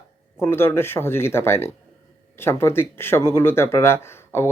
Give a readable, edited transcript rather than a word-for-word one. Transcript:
কোনো ধরনের সহযোগিতা পায়নি। সাম্প্রতিক সময়গুলোতে আপনারা।